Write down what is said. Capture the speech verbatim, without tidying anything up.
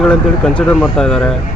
ಅಂತೇಳಿ ಕನ್ಸಿಡರ್ ಮಾಡ್ತಾ ಇದ್ದಾರೆ.